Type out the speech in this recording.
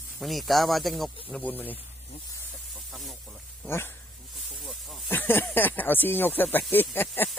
มันนี่กาว่าจะงกนะบุญมันนี่ สองสามงกคนละ นะ เอาซี่ยกซะไป